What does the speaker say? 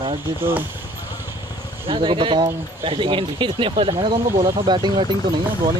जी तो मेरे को बताया पहली गेंद पे इतने बोला। मैंने तो उनको बोला था बैटिंग वैटिंग तो नहीं है, बॉलिंग।